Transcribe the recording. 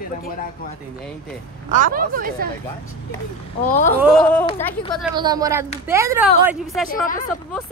Namorar com a atendente. Ah, vamos começar. Oh. Será que encontramos o namorado do Pedro? Ô, a gente precisa chamar uma pessoa pra você.